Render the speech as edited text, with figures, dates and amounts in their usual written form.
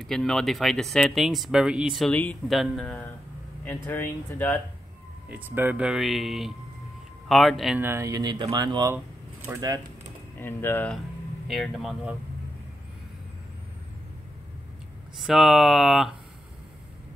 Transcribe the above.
You can modify the settings very easily than entering to that. It's very, very hard, and you need the manual for that. And here the manual. So.